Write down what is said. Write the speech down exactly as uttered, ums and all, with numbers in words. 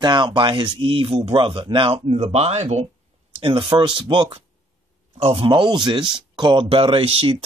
Out by his evil brother. Now, in the Bible, in the first book of Moses, called Bereshit.